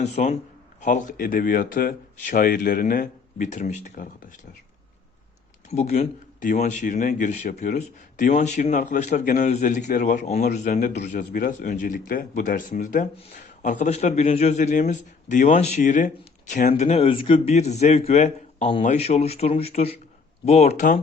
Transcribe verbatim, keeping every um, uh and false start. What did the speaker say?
Son halk edebiyatı şairlerini bitirmiştik arkadaşlar. Bugün divan şiirine giriş yapıyoruz. Divan şiirinin arkadaşlar genel özellikleri var. Onlar üzerinde duracağız biraz öncelikle bu dersimizde. Arkadaşlar birinci özelliğimiz divan şiiri kendine özgü bir zevk ve anlayış oluşturmuştur. Bu ortam